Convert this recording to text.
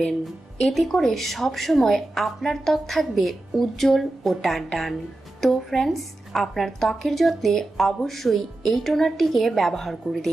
এতে করে সব সময় আপনার ত্বক থাকবে উজ্জ্বল ও টানটান। তো ফ্রেন্ডস, আপনার ত্বকের যত্নে অবশ্যই এই টোনারটিকে ব্যবহার করে।